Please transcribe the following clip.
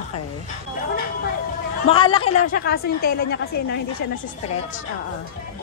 Okay. Makalaki lang siya kaso yung tela niya kasi no, hindi siya nasi-stretch. Oo.